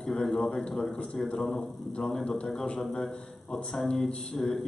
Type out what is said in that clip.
Węglowej, która wykorzystuje drony do tego, żeby ocenić,